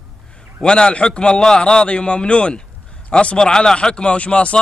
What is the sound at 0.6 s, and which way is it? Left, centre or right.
A man's voice, centre.